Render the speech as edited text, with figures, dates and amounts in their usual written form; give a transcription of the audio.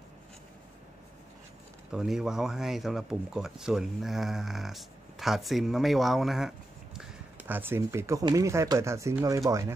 ตัวนี้เว้าให้สำหรับปุ่มกดส่วน ถาดซิมมันไม่เว้านะฮะ ถาดซิมปิดก็คงไม่มีใครเปิดถาดซิมมาบ่อยๆนะ